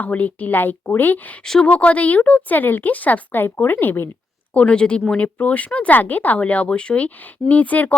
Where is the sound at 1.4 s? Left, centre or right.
Centre; by 4.1 s left.